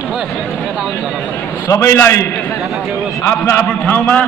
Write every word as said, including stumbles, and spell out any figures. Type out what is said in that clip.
सबैलाई आफ्नो आफ्नो ठाउँमा।